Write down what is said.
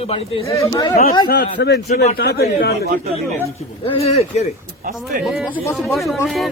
7 7 7 7, তাড়াতাড়ি তাড়াতাড়ি।